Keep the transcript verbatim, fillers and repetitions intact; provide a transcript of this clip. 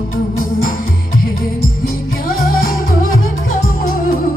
Hentikan kamu.